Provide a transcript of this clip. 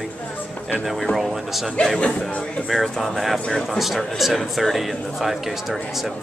And then we roll into Sunday with the marathon, the half marathon starting at 7:30 and the 5K starting at 7.